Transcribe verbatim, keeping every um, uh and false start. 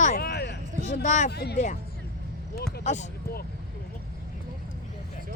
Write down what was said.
Жидаєв іде. Аж.